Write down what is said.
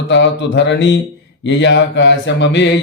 తాతు ధరణి యయాకాశమమే.